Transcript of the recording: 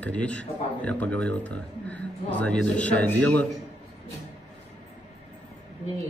Речь. Я поговорил, это заведующая отдела.